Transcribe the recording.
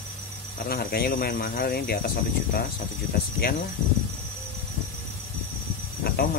Karena harganya lumayan mahal, ini di atas 1 juta, 1 juta sekian lah. Atau